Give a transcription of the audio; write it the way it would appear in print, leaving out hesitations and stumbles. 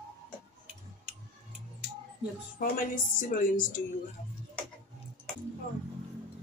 Next. How many siblings do you have? Oh.